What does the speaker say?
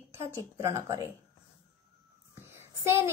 ମିଥ୍ୟା ଚିତ୍ରଣ କରେ। ସେ।